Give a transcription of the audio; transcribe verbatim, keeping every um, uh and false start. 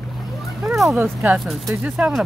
Look at all those cousins. They're just having a